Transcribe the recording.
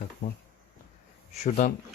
Takma. Şuradan.